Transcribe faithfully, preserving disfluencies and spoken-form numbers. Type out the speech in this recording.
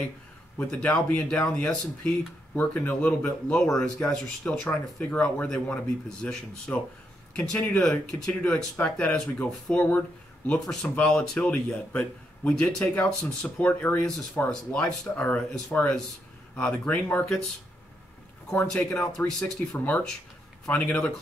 With the Dow being down, the S and P working a little bit lower as guys are still trying to figure out where they want to be positioned. So continue to continue to expect that as we go forward. Look for some volatility yet, but we did take out some support areas as far as livestock, or as far as uh, the grain markets. Corn taken out three sixty for March, finding another